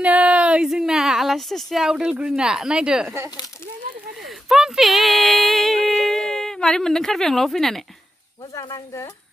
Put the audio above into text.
नै जोंना आलासि सासेया उदालगुरिना, नायदो पम्पि मारै मोनदों कार्बि आंलंआव फैनानै? मोजां नांदो।